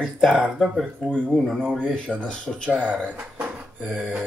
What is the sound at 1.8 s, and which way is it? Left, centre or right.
Speech, centre.